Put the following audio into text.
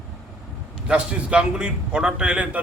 Justice গাঙ্গুলির অর্ডারটা এলে তার।